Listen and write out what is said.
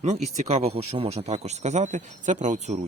Ну і з цікавого, що можна також сказати, це про цю ручку.